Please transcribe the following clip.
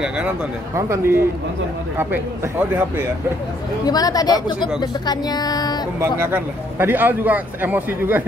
Nggak nonton ya? Nonton di HP. Oh, di HP ya? Gimana tadi cukup Bagus sih, bagus. Deg-degannya? Membanggakan lah. Tadi Al juga emosi juga.